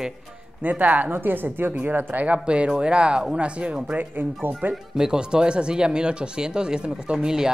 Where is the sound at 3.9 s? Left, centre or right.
Right.